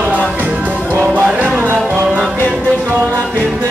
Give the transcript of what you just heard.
Głowa, ramiona, kola, pięty, kola, pięty.